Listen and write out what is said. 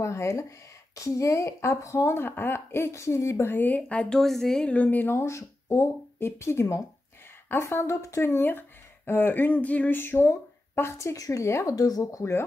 Aquarelle, qui est apprendre à équilibrer, à doser le mélange eau et pigments afin d'obtenir une dilution particulière de vos couleurs.